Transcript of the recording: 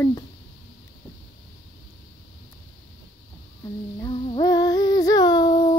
And now is